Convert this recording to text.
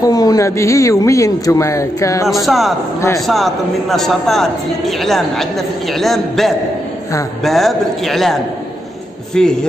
تقومون به يوميا أنتم؟ نشاط من نشاطات الاعلام. عندنا في الاعلام باب، باب الاعلام فيه.